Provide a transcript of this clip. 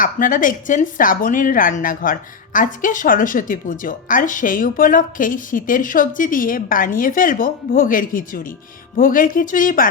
আপনারা দেখছেন শ্রাবণীর রান্নাঘর। আজকে সরস্বতী পুজো, আর সেই উপলক্ষেই শীতের সবজি দিয়ে বানিয়ে ফেলবো ভোগের খিচুড়ি। ভোগের খিচুড়ি।